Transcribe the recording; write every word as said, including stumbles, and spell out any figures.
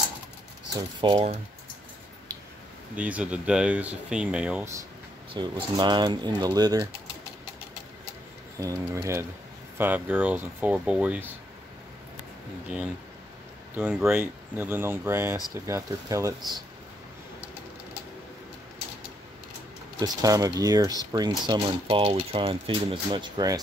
so far. These are the does, the females. So it was nine in the litter, and we had five girls and four boys. Again, doing great, nibbling on grass. They've got their pellets. This time of year, spring, summer, and fall, we try and feed them as much grass.